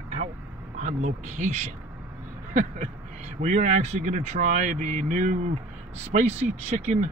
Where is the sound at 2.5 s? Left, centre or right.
Right.